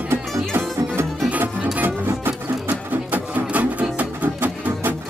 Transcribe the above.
(no speech)